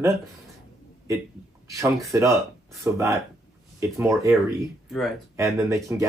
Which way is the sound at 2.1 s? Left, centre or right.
Centre.